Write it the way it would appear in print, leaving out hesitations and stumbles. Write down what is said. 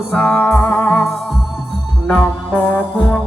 สา นำบ่พวง